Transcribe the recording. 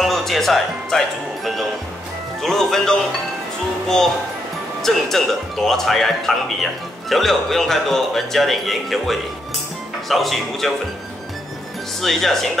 放入芥菜，再煮5分钟。煮了5分钟，出锅，正正的大菜来旁边啊！调料不用太多，来加点盐调味，少许胡椒粉，试一下咸。